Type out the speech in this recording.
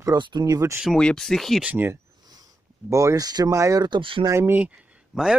Prostu nie wytrzymuje psychicznie. Bo jeszcze Major to przynajmniej... Major.